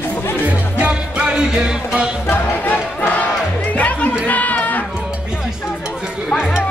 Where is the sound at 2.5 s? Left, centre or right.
Left.